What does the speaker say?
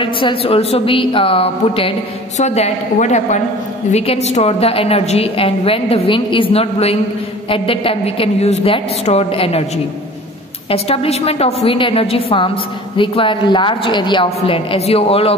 Cells also be putted so that what happen, we can store the energy, and when the wind is not blowing at that time we can use that stored energy. Establishment of wind energy farms require large area of land. As you all